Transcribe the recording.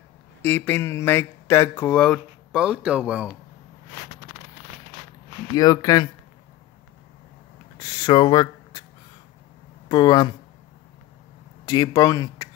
even make the quote portable. You can select from different.